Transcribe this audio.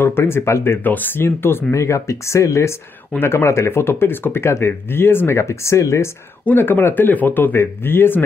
Principal de 200 megapíxeles, una cámara telefoto periscópica de 10 megapíxeles, una cámara telefoto de 10